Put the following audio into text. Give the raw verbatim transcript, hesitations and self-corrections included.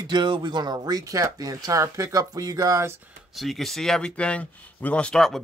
Do, we're gonna recap the entire pickup for you guys so you can see everything. We're gonna start with